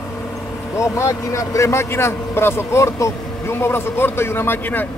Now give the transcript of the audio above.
Dos máquinas, tres máquinas, brazo corto, jumbo brazo corto y una máquina.